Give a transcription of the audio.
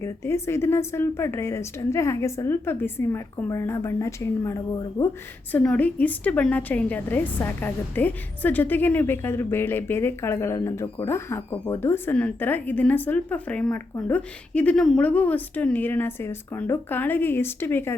So ಇದನ್ನು ಸ್ವಲ್ಪ dry roast, ಅಂದರೆ ಹಾಗೆ ಸ್ವಲ್ಪ ಬಿಸಿ ಮಾಡ್ಕೊಂಬಿಡೋಣ ಬಣ್ಣ ಚೇಂಜ್ ಮಾಡೋವರೆಗೂ. ಸೊ ನೋಡಿ, ಇಷ್ಟು ಬಣ್ಣ ಚೇಂಜ್ ಆದರೆ ಸಾಕಾಗುತ್ತೆ. ಸೊ ಜೊತೆಗೆ ನೀವು ಬೇಕಾದರೂ ಬೇಳೆ, ಬೇರೆ ಕಾಳುಗಳನ್ನಾದರೂ ಕೂಡ ಹಾಕೋಬೋದು. ಸೊ ನಂತರ ಇದನ್ನು ಸ್ವಲ್ಪ ಫ್ರೈ ಮಾಡಿಕೊಂಡು ಇದನ್ನು ಮುಳುಗುವಷ್ಟು ನೀರನ್ನು ಸೇರಿಸ್ಕೊಂಡು ಕಾಳಿಗೆ ಎಷ್ಟು ಬೇಕಾಗುತ್ತೆ.